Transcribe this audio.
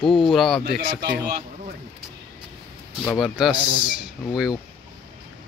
पूरा आप देख सकते हो, ज़बरदस्त व्यू।